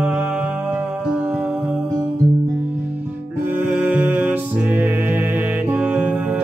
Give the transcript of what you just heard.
Le Seigneur.